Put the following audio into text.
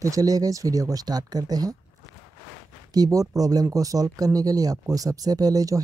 तो चलिए guys, video को स्टार्ट करते हैं। कीबोर्ड प्रॉब्लम को सॉल्व करने के लिए आपको सबसे पहले जो